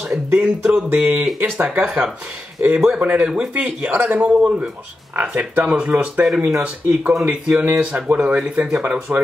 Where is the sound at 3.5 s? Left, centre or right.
Right.